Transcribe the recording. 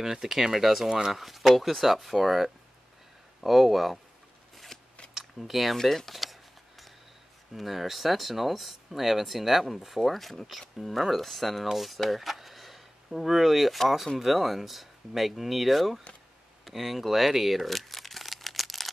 Even if the camera doesn't want to focus up for it. Oh well. Gambit. And there are Sentinels. I haven't seen that one before. Remember the Sentinels, they're really awesome villains. Magneto and Gladiator.